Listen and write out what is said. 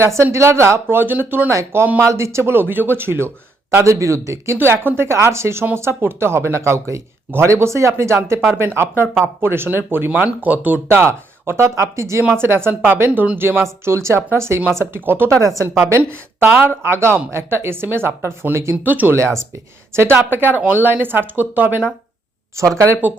Ration ডিলাররা প্রয়োজনের তুলনায় কম মাল দিচ্ছে বলে অভিযোগও ছিল তাদের বিরুদ্ধে, কিন্তু এখন থেকে আর সেই সমস্যা পড়তে হবে না কাউকেই। ঘরে বসেই আপনি জানতে পারবেন আপনার প্রাপ্য রেশনের পরিমাণ কতটা। অর্থাৎ আপনি যে মাসে রেশন পাবেন, ধরুন যে মাস চলছে আপনার, সেই মাসে আপনি কতটা রেশন পাবেন তার আগাম একটা SMS আপনার ফোনে কিন্তু চলে আসবে। সেটা আপনাকে আর অনলাইনে সার্চ করতে হবে না। সরকারের পক্ষ।